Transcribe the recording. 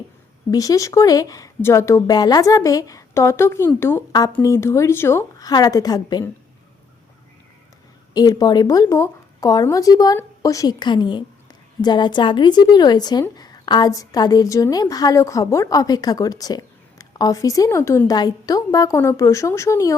বিশেষ করে যত বেলা যাবে তত কিন্তু আপনি ধৈর্য হারাতে থাকবেন। এরপরে বলবো কর্মজীবন ও শিক্ষা নিয়ে। যারা চাকরিজীবী রয়েছেন, আজ তাদের জন্যে ভালো খবর অপেক্ষা করছে। অফিসে নতুন দায়িত্ব বা কোনো প্রশংসনীয়।